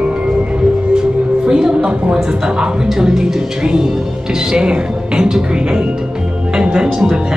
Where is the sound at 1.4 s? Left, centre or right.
Centre.